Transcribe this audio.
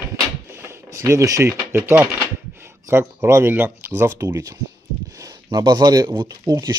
Следующий этап, как правильно завтулить. На базаре втулки.